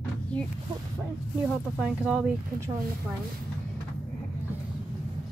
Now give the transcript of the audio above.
You hold the phone. You hold the phone because I'll be controlling the plane.